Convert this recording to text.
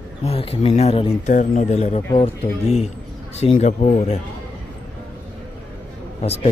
A camminare all'interno dell'aeroporto di Singapore.